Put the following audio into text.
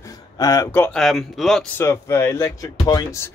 We've got lots of electric points.